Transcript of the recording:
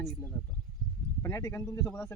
सांगितलं जातं. पण या ठिकाणी तुमच्यासोबत असं.